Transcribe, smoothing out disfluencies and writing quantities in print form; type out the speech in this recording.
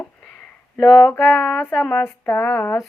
లోకా సమస్తా.